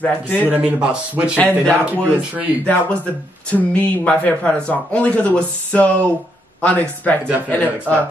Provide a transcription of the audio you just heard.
You see what I mean about switching? And they keep you intrigued. That was, to me, my favorite part of the song. Only because it was so unexpected. Definitely and unexpected.